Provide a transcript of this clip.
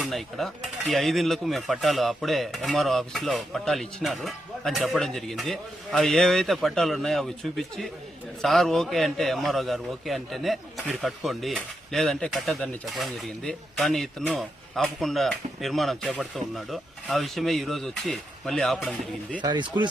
ఉన్నాయి ఇక్కడ. ఈ 5 ఇళ్లకు మేము పట్టాలు అప్పుడే ఎంఆర్ఓ ఆఫీసులో పట్టాలు ఇచ్చినారు అని చెప్పడం జరిగింది. అవి ఏవైతే పట్టాలు ఉన్నాయో అవి చూపించి సార్ ఓకే అంటే, ఎంఆర్ఓ గారు ఓకే అంటేనే మీరు కట్టుకోండి, లేదంటే కట్టద్దని చెప్పడం జరిగింది. కానీ ఇతను ఆపకుండా నిర్మాణం చేపడుతూ ఉన్నాడు. ఆ విషయమే ఈ రోజు వచ్చి మళ్ళీ ఆపడం జరిగింది.